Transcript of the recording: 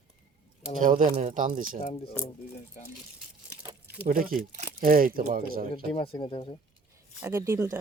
খেয়াও দেন, টান দিছে। টান দিছে। ওইটা কি? এই তো পাওয়া গেছে আরেকটা। ডিম আছে না দেখো। আগে ডিম।